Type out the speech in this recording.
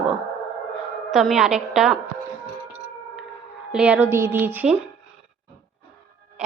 তো আমি আরেকটা লেয়ারও দিয়ে দিয়েছি।